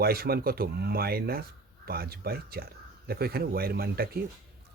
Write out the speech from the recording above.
Y সমান কত? -5/4। দেখো, এখানে ওয়াইয়ের মানটা কি?